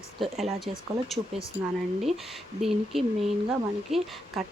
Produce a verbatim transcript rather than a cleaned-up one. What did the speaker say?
ఎలా చేసుకోవాలో చూపిస్తున్నానండి. దీనికి మెయిన్గా మనకి కట్.